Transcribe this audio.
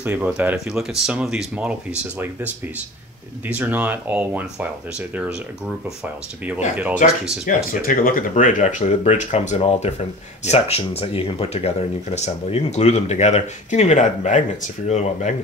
About that, if you look at some of these model pieces, like this piece, these are not all one file. There's a group of files to be able to get all these pieces put together. So take a look at the bridge. Actually, the bridge comes in all different sections that you can put together and you can assemble. You can glue them together. You can even add magnets if you really want magnets.